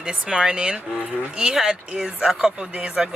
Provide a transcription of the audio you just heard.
This morning. He had his a couple days ago.